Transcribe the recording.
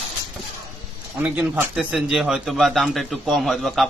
অনেকজন ভাবতেছেন যে হয়তো বা দামটা একটু কম, হয়তো বা।